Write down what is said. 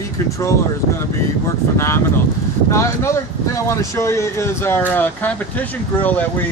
Controller is going to work phenomenal. Now, another thing I want to show you is our competition grill that we